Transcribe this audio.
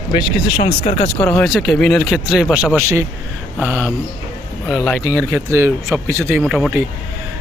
বেশ কিছু সংস্কার কাজ করা হয়েছে কেবিনের ক্ষেত্রে, পাশাপাশি লাইটিংয়ের ক্ষেত্রে সব কিছুতেই মোটামুটি।